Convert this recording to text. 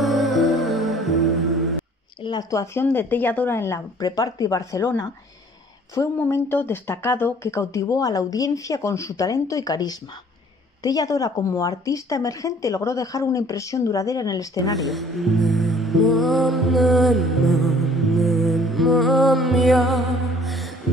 La actuación de Tella Dora en la Pre-Party Barcelona fue un momento destacado que cautivó a la audiencia con su talento y carisma. Tella Dora, como artista emergente, logró dejar una impresión duradera en el escenario.